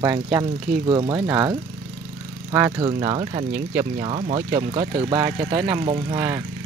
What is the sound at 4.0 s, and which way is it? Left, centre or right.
Speech, right.